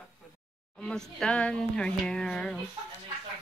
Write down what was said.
Almost done her hair.